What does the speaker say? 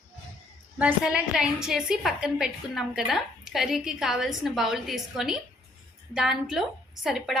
Masala grind చేసి పక్కన పెట్టుకున్నాం కదా. కర్రీకి కావాల్సిన బౌల్ తీసుకొని దాంట్లో సరిపడా.